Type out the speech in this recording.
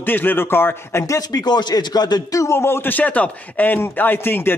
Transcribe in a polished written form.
This little car, and that's because it's got the dual motor setup, and I think that